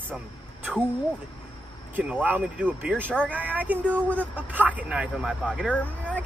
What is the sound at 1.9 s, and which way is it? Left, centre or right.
Speech, centre.